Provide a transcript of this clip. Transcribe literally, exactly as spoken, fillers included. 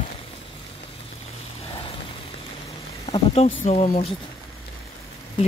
А потом снова может.